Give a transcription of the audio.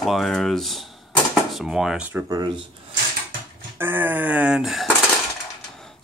Pliers, some wire strippers, and